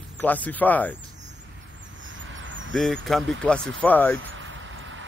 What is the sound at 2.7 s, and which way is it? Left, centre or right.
Speech, centre.